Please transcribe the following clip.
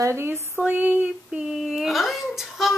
But he's sleepy. I'm tired.